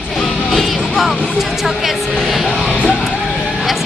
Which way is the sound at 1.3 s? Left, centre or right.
Centre.